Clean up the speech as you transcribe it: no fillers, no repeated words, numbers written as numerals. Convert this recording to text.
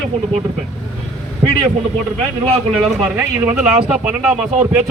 ஒன்று போட்டிருப்பேன், PDF ஒன்று போட்டிருப்பேன். நிர்வாக குழு எல்லாரும் பாருங்க. இது வந்து லாஸ்டா 12ஆம் மாசம் ஒரு பேச்சு.